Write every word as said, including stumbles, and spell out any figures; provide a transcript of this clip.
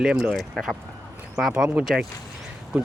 เล่มเลยนะครับ มาพร้อมกุญแจ กุญ